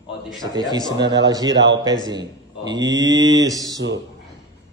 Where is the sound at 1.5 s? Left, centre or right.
Right.